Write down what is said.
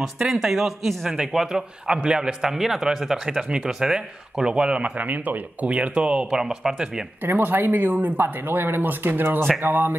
32 y 64 ampliables también a través de tarjetas micro SD, con lo cual el almacenamiento, oye, cubierto por ambas partes bien. Tenemos ahí medio un empate, luego ya veremos quién de los dos acaba.